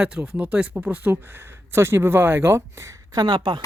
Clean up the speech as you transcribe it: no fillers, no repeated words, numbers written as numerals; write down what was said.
No to jest po prostu coś niebywałego. Kanapa.